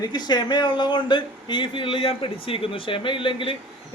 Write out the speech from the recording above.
എനിക്ക് ക്ഷമയുള്ളത് കൊണ്ട് ഈ ഫീൽഡിൽ ഞാൻ പിടിച്ചിരിക്കുന്നു. ക്ഷമയില്ലെങ്കിൽ.